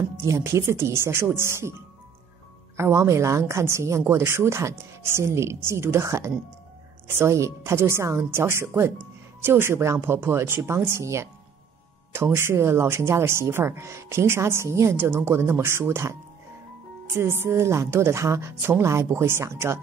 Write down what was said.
眼皮子底下受气。而王美兰看秦燕过得舒坦，心里嫉妒得很，所以她就像搅屎棍，就是不让婆婆去帮秦燕。同是老陈家的媳妇儿，凭啥秦燕就能过得那么舒坦？自私懒惰的她从来不会想着。